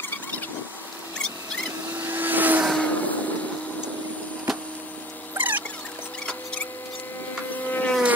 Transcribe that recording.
(no speech)